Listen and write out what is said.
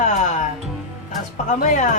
Taas pa kamay ah.